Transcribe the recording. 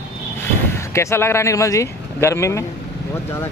कैसा लग रहा है निर्मल जी गर्मी में? बहुत ज़्यादा।